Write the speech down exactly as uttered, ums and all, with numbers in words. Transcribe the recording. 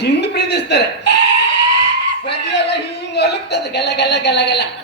ಹಿಂದ್ ಪ್ರೀತಿಸ್ತಾರೆ. ಎಲ್ಲ ಹಿಂಗ ಅಲುಗ್ತದೆ, ಗಲ ಗಲ ಗಲ ಗಲ.